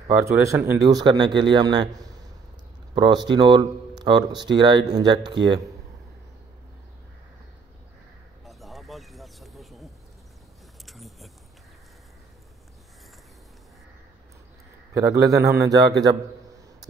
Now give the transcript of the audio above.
Parturition induce करने के लिए हमने प्रोस्टिनोल और स्टीराइड इंजेक्ट किए। फिर अगले दिन हमने जाके जब